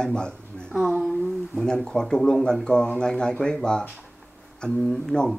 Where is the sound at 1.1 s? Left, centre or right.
Centre.